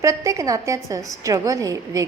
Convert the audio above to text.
प्रत्येक नात्याचं स्ट्रगल हे वेगळं.